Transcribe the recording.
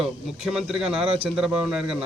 ముఖ్యమంత్రిగా నారా చంద్రబాబు నాయుడు గారి.